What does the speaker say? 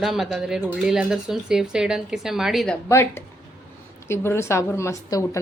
ಮತ್ತಂದ್ರೆ ಉಳ್ಳಿಲ್ಲ ಅಂದ್ರೆ ಸುಮ್ಮ safe side ಅಂತ ಕಿಸೆ ಮಾಡಿದ. ಬಟ್ ಇಬ್ಬರು ಸಾಬರು ಮಸ್ತ್ ಊಟ.